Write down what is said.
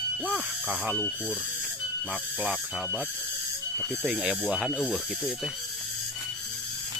Wah, kahaluhur makplak sahabat. Tapi teuing aya buahan eueuh kitu ieu teh.